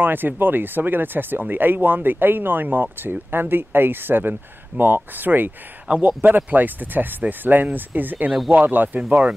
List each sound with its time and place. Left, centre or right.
0.0 s speech: right